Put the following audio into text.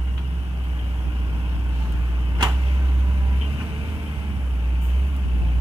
(no speech)